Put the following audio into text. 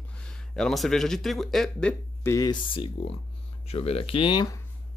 Ela é uma cerveja de trigo e de pêssego. Deixa eu ver aqui.